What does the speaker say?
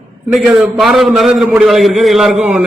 இன்னைக்கு அது பாரத நரேந்திர மோடி வழங்கியிருக்காரு. எல்லாருக்கும்.